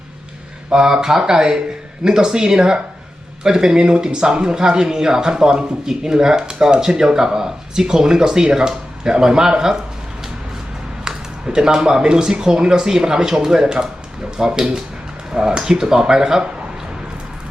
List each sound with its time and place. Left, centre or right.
0.7 s speech: centre
11.0 s speech: centre